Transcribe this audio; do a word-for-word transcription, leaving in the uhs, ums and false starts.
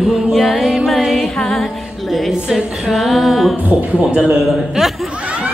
ใยไม่ห่างเลยสักครั้ง ผมคือผมจะเลอตอนนี้